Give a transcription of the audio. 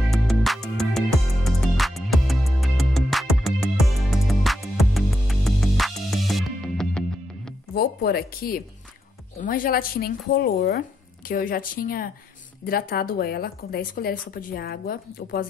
Vou pôr aqui uma gelatina incolor, que eu já tinha hidratado ela com 10 colheres de sopa de água. O pozinho.